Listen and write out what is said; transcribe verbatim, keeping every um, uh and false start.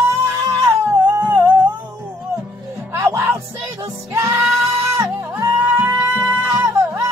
I won't see the sky.